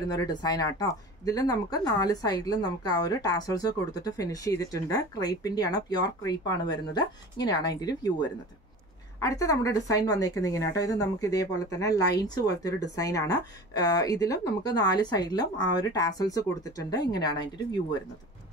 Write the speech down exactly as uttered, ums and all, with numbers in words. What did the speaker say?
വരുന്ന ഒരു ഡിസൈൻ ആട്ടോ. ഇതിൽ നമുക്ക് നാല് സൈഡിലും നമുക്ക് ആ ഒരു ടാസൽസ് കൊടുത്തിട്ട് ഫിനിഷ് ചെയ്തിട്ടുണ്ട്. ക്രേപ്പിന്റെ ആണ്, പ്യുവർ ക്രേപ്പ് ആണ് വരുന്നത്. ഇങ്ങനെയാണ് അതിന്റെ ഒരു വ്യൂ വരുന്നത്. അടുത്ത നമ്മുടെ ഡിസൈൻ വന്നേക്കുന്നത് ഇങ്ങനെ കേട്ടോ. ഇത് നമുക്ക് ഇതേപോലെ തന്നെ ലൈൻസ് പോലത്തെ ഒരു ഡിസൈൻ ആണ്. ഇതിലും നമുക്ക് നാല് സൈഡിലും ആ ഒരു ടാസൽസ് കൊടുത്തിട്ടുണ്ട്. ഇങ്ങനെയാണ് അതിന്റെ ഒരു വ്യൂ വരുന്നത്.